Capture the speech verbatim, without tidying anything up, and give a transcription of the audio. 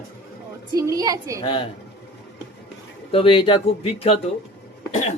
ও, চিংড়ি আছে। হ্যাঁ, তবে এটা খুব বিখ্যাত।